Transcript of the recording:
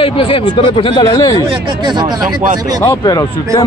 Pues, jefe, usted representa la ley. No, son 4. No, pero si usted